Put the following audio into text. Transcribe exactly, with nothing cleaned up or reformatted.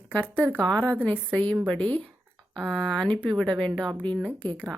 கர்த்தருக்கு ஆராதனை செய்யும்படி அனுப்பிவிட வேண்டும் அப்படின்னு கேட்குறான்.